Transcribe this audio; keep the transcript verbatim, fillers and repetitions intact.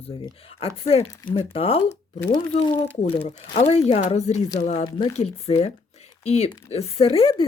А це метал бронзового кольору. Але я розрізала одне кільце і зсередини.